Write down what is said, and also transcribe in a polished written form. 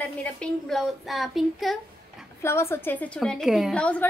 మీద pink blouse, pink flowers వచ్చేసి చూడండి. బ్లౌజ్ కూడా.